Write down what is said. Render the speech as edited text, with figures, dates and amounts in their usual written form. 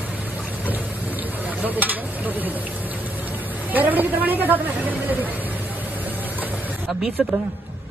दो पीस इधर, दो पीस इधर। रबड़ी भी करवानी है क्या साथ में? अब बीच से थोड़ा।